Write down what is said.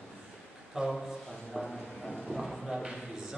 Kto z pań radnych, panów radnych jest za